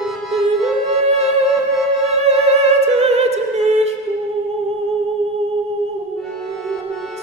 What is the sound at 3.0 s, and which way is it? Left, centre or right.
Opera, right.